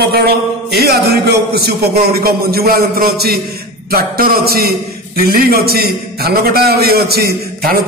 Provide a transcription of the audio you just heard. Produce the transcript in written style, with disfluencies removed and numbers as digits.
ଉପକରଣ, ଏଇ ଆଧୁନିକ କୃଷି ଉପକରଣ ଗୁଡ଼ିକ ମଞ୍ଜିବୁଣା ଯନ୍ତ୍ର ଅଛି, ଟ୍ରାକ୍ଟର ଅଛି, ଡ୍ରିଲିଂ ଅଛି, ଧାନ କଟା ଇଏ ଅଛି, ଧାନ।